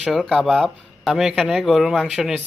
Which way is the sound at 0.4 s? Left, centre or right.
Centre.